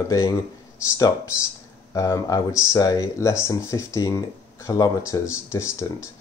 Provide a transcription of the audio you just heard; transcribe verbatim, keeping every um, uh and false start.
Being stops, um, I would say less than fifteen kilometers distant.